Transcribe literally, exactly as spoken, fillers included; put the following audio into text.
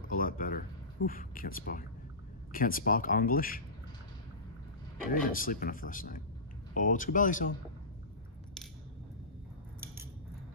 A lot better. Oof, can't speak. Can't speak English. I didn't sleep enough last night. Old school belly song.